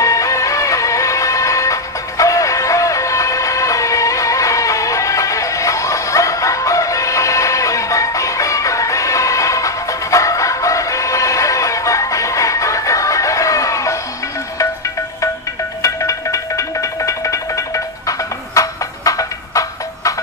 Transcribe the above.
(no speech)